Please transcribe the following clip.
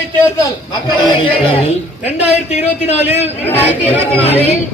தேர்தல் 2024.